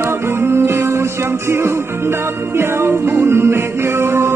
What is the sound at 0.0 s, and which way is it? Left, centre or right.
Music, right.